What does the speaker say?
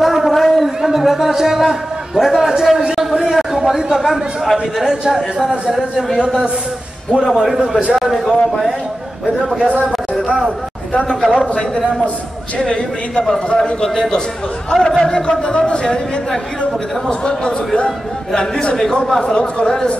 Por ahí, indicando por ahí está la chela, por ahí está la chela, bien fría, compadrito, acá a mi derecha están las cervezas bien fríotas, pura modelito especial, mi compa, ¿eh? Porque ya saben, para que se están entrando en calor, pues ahí tenemos cheve bien frita para pasar bien contentos. Ahora pues bien contentos y ahí bien tranquilos porque tenemos cuerpo de seguridad grandísimo, mi compa, saludos cordiales.